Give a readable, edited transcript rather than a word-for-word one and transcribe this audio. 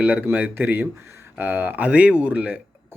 எல்லாருக்குமே அது தெரியும். அதே ஊரில்.